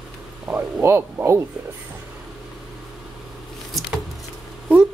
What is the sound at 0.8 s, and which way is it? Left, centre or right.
Speech, right.